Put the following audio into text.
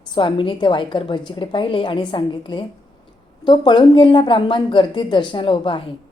स्वामींनी त्या वायकर भटजीकडे पाहिले आणि सांगितले, तो पळून गेलेला ब्राह्मण गर्दीत दर्शनाला उभा आहे.